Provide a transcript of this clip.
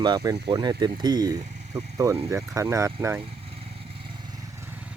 หมากเป็นผลให้เต็มที่ทุกต้นจะขนาดไหน